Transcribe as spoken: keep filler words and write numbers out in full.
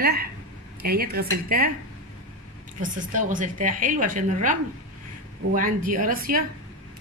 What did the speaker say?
اهيت غسلتها، فصصتها وغسلتها حلو عشان الرمل. وعندي قراصيه.